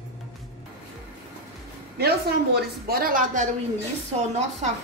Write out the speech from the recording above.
Meus amores, bora lá dar o início ao nosso